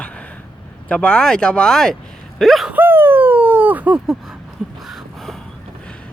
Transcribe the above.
จับไว้จับไว้ ยูฮู